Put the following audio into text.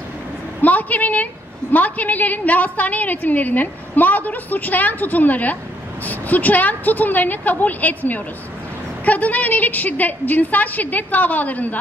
Mahkemelerin ve hastane yönetimlerinin mağduru suçlayan tutumlarını kabul etmiyoruz. Kadına yönelik şiddet, cinsel şiddet davalarında.